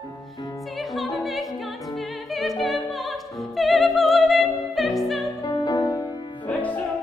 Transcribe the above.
Sie haben mich ganz verwirrt gemacht. Wir wollen wechseln. Wechseln?